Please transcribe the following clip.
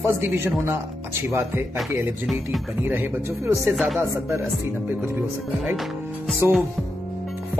First division होना अच्छी बात है ताकि एलिजिबिलिटी बनी रहे बच्चों, फिर उससे ज्यादा 70, 80, 90 कुछ भी हो सकता है, राइट। सो।